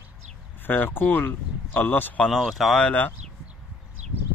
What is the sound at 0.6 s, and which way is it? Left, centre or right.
Speech, left.